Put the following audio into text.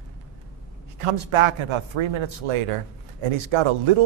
He comes back about 3 minutes later, and he's got a little